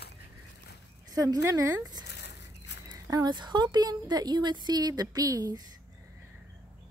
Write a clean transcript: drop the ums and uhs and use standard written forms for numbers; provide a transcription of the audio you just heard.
Some lemons. I was hoping that you would see the bees.